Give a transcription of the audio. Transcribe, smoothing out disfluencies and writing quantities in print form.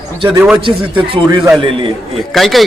आमच्या देवाचीच इथे चोरी झालेली आहे. काय काय?